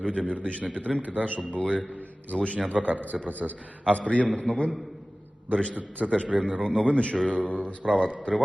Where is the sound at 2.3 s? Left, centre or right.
Left.